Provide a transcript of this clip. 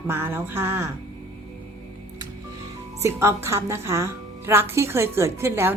มาแล้วค่ะ Six of Cups นะคะ รักที่เคยเกิดขึ้นแล้ว